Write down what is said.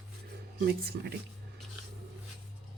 Mix ಮಾಡಿ.